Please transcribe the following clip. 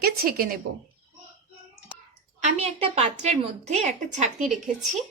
ছেঁকে নেব। আমি একটা পাত্রের মধ্যে একটা ছাঁকনি রেখেছি।